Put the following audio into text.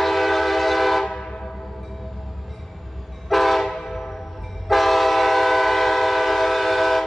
(no speech)